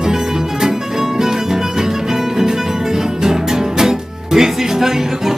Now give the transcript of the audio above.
Existem recordações.